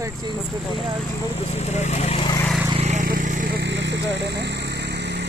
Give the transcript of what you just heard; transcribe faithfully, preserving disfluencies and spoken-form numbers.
Side change करते हैं। आज हम लोग दूसरी तरफ आते हैं। यहाँ पर सुंदर सुंदर से गार्डन है।